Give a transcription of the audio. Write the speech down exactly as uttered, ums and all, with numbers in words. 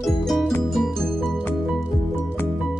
(no speech)